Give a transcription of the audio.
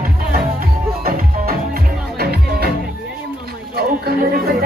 मामा के सेलिब्रेट कर लिया, ये मामा के।